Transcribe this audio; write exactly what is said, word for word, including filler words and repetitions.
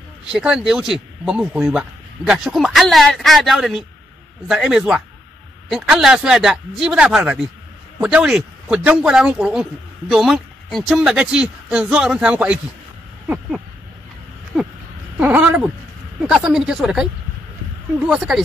Shekaran da ya wuce ban muku komai ba, gashi kuma Allah ya ƙara dawo da ni zaɓe mai zuwa. In Allah ya soya da jibi za a fara zaɓe. Ku daure ku dangwala min ƙuri'unku domin in cimma gaci, in zo a runta muku aiki. Honorable, ka san me nake so da kai? Duk wasu kare.